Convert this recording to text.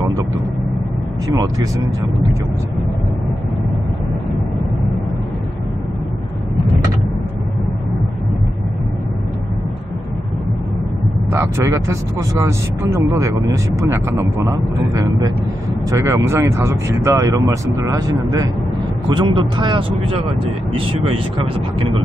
언덕도 힘을 어떻게 쓰는지 한번 느껴보세요. 딱 저희가 테스트 코스가 한 10분 정도 되거든요. 10분 약간 넘거나 그 정도 되는데, 저희가 영상이 다소 길다 이런 말씀들을 하시는데 그 정도 타야 소비자가 이제 이슈가 인식하면서 바뀌는 걸.